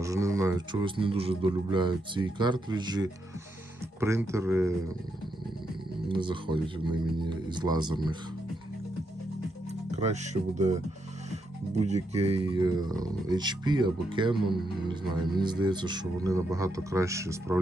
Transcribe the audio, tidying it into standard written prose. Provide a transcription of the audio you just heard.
Не знаю, чогось не дуже долюбляю ці картриджі, принтери не заходять вони мені із лазерних. Краще буде будь-який HP або Canon, не знаю, мені здається, що вони набагато краще справляються.